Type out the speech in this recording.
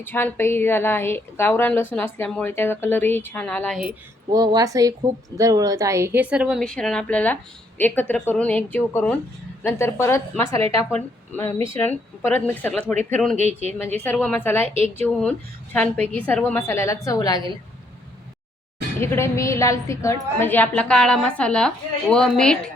छानपैकी झाला आहे. गावरान लसूण असल्यामुळे त्याचा कलरही छान आला आहे व वासही खूप दरवळत आहे. हे सर्व मिश्रण आपल्याला एकत्र करून एकजीव करून नंतर परत मसाले टाकून मिश्रण परत मिक्सरला थोडे फिरवून घ्यायचे, म्हणजे सर्व मसाला एकजीव होऊन छानपैकी सर्व मसाल्याला चव लागेल. इकडे मी लाल तिखट म्हणजे आपला काळा मसाला व मीठ.